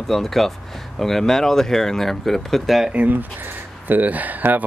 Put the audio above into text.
On the cuff. I'm going to mat all the hair in there. I'm going to put that in the have.